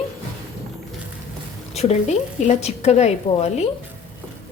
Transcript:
చూడండి, ఇలా చిక్కగా అయిపోవాలి.